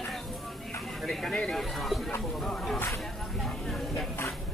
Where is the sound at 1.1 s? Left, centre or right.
Centre.